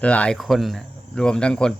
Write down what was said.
หลายคนรวมทั้งคน